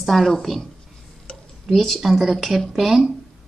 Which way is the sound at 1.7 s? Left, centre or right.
Centre.